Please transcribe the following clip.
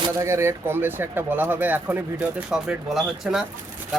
থাকে রেট কম বেশি একটা বলা হবে, এখনই ভিডিওতে সব রেট বলা হচ্ছে না।